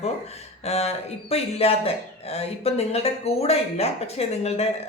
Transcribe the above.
അപ്പോൾ ഇപ്പം ഇല്ലാത്ത, ഇപ്പം നിങ്ങളുടെ കൂടെ ഇല്ല, പക്ഷേ നിങ്ങളുടെ